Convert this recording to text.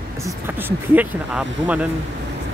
Es ist praktisch ein Pärchenabend, wo man dann